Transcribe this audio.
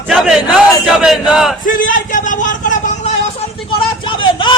যাবে না, যাবে না। সিবিআই কে ব্যবহার করে বাংলায় অশান্তি করা যাবে না।